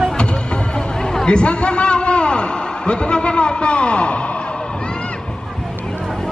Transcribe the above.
Nggih santai mawon, mboten napa-napa.